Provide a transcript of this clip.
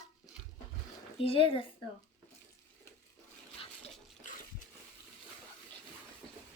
이제 됐어.